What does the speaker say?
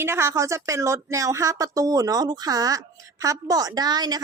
นะคะเขาจะเป็นรถแนว 5 ประตูเนาะลูกค้า พับเบาะได้นะคะ